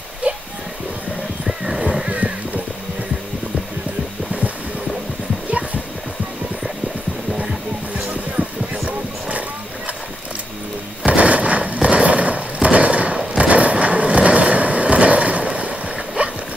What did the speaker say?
Of them don't know who did it and they don't care what he did. They don't even know that the other box of matchsticks is really.